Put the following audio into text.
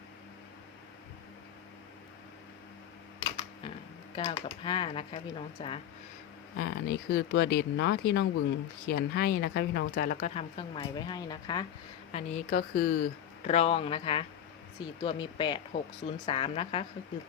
9กับ5นะคะ พี่น้องจ๋า นี่คือตัวเด่นเนาะที่น้องบึงเขียนให้นะคะ พี่น้องจ๋าแล้วก็ทำเครื่องหมายไว้ให้นะคะ อันนี้ก็คือรองนะคะ4ตัวมี8 6 0 3นะคะก็คือ